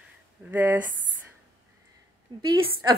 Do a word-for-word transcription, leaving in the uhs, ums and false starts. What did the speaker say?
This beast of